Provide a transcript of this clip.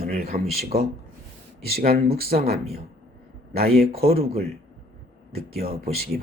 눈을 감으시고 이 시간 묵상하며 나의 거룩을 느껴보시기.